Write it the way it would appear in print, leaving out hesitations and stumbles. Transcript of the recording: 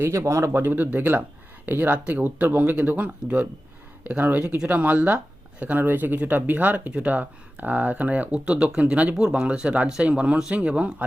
এই যে আমরা বজ্রবিদ্যুৎ দেখলাম, এই যে রাত থেকে উত্তরবঙ্গে কিন্তু দেখুন এখানে রয়েছে কিছুটা মালদা, এখানে রয়েছে কিছুটা বিহার, কিছুটা এখানে উত্তর দক্ষিণ দিনাজপুর, বাংলাদেশের রাজশাহী, ময়মনসিংহ এবং।